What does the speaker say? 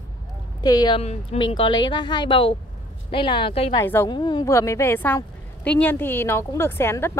Thì mình có lấy ra hai bầu. Đây là cây vải giống vừa mới về xong. Tuy nhiên thì nó cũng được xén đất.